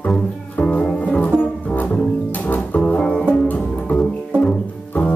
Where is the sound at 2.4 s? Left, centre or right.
Left.